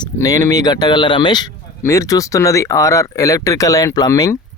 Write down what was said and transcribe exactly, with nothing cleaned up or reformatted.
నేను మీ గట్టగల్ల రమేష్. మీరు చూస్తున్నది RR electrical and plumbing.